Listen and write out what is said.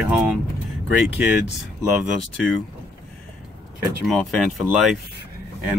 Home, great kids, love those two. Catch'em All fans for life. And